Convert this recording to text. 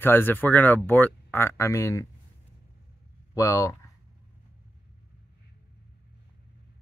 Because if we're gonna abort, I mean, well.